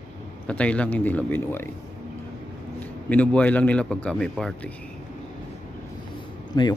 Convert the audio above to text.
Patay lang, hindi lang binuhay. Binubuhay lang nila pagka may party. May